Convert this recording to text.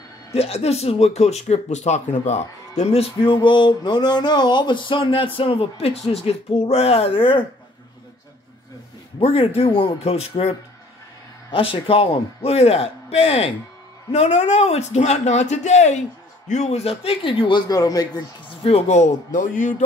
This is what Coach Script was talking about. The missed field goal. No, no, no. All of a sudden, that son of a bitch just gets pulled right out of there. We're going to do one with Coach Script. I should call him. Look at that. Bang. No, no, no. It's not today. You was thinking you was going to make the field goal. No, you don't.